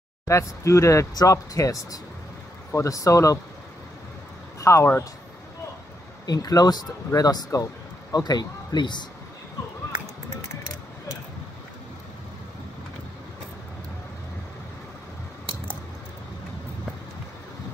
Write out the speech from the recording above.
Let's do the drop test for the solar powered enclosed radar scope. Okay, please.